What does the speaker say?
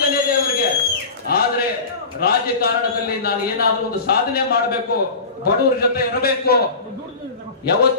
ಇದೆ ಅವರಿಗೆ. ಆದ್ರೆ ರಾಜಕಾರಣದಲ್ಲಿ ನಾನು ಏನಾದ್ರೂ ಒಂದು ಸಾಧನೆ ಮಾಡಬೇಕು, ಬಡವರ ಜೊತೆ ಇರಬೇಕು ಯಾವತ್ತು.